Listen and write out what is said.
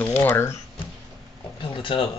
The water. Fill the tub.